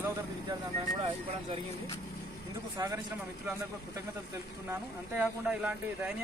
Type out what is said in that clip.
పదవ తరగతి విద్యార్థులందరూ కూడా ఇవ్వడం జరిగింది. ఇందుకు సహకరించిన మా మిత్రులందరూ కూడా కృతజ్ఞతలు తెలుపుతున్నాను. అంతేకాకుండా ఇలాంటి దయనీయ